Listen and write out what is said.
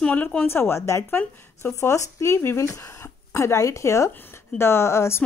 Smaller कौन सा हुआ? That one. So firstly we will write here the.